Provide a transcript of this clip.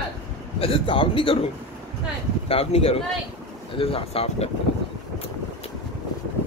अच्छा साफ नहीं करूँ? नहीं। साफ नहीं करूँ? नहीं। अच्छा साफ करता हूँ।